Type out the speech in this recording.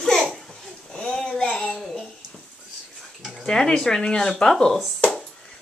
Daddy's running out of bubbles.